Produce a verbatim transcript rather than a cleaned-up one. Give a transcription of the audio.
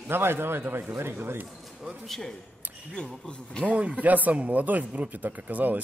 Давай, давай, давай, говори, говори. Отвечай. Тебе вопрос. Ну, я сам молодой в группе, так оказалось.